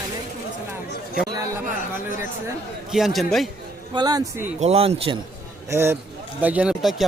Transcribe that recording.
কি আনছেন ভাই? কলা আনছি। কলা আনছেন। ভাইজানটা কি?